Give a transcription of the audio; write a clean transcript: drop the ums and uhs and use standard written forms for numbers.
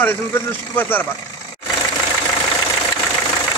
لازم نبدلوا السكوبات الأربعة.